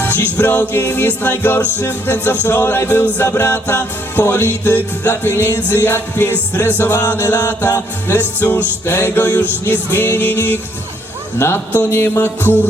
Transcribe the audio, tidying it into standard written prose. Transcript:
Dziś wrogiem jest najgorszym ten, co wczoraj był za brata. Polityk dla pieniędzy jak pies stresowany lata. Lecz cóż, tego już nie zmieni nikt. Na to nie ma kur...